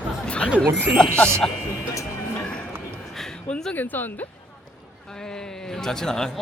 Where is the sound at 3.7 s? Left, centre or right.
Left.